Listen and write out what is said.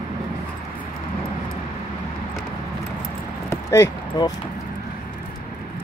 Hey, hör auf.